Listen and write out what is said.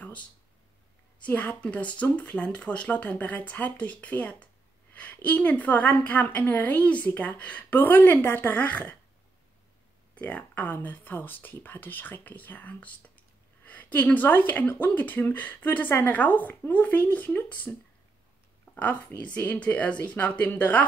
Aus. Sie hatten das Sumpfland vor Schlottern bereits halb durchquert. Ihnen voran kam ein riesiger, brüllender Drache. Der arme Fausthieb hatte schreckliche Angst. Gegen solch ein Ungetüm würde sein Rauch nur wenig nützen. Ach, wie sehnte er sich nach dem Drachen.